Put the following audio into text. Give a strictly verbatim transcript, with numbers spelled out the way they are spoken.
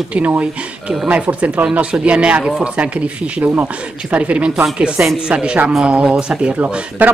Tutti noi, che ormai forse è entrato nel nostro D N A, che forse è anche difficile, uno ci fa riferimento anche senza, diciamo, saperlo. Però